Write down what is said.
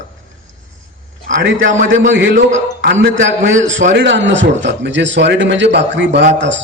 आणि त्यामध्ये मग हे लोक अन्नत्याग म्हणजे सॉलिड अन्न सोडतात. म्हणजे सॉलिड म्हणजे भाकरी, भात असं.